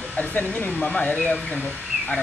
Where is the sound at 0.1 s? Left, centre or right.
Left.